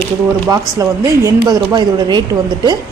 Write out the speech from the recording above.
இருக்குது ஒரு பாக்ஸில் வந்து 80 ரூபாய் இதோட ரேட் வந்துட்டு.